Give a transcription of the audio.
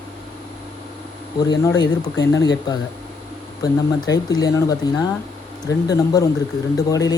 ஒரு எண்ணோட எதிர்பக்கம் என்னன்னு கேட்பாங்க. இப்போ நம்ம டைப்பில் என்னென்னு பார்த்தீங்கன்னா 2 நம்பர் வந்திருக்கு. ரெண்டு பகடையிலே.